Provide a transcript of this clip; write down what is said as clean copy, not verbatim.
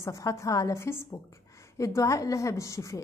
صفحتها على فيسبوك الدعاء لها بالشفاء.